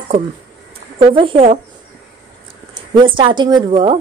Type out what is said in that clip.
Over here, we are starting with V.